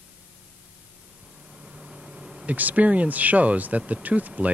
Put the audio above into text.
Experience shows that the tooth blade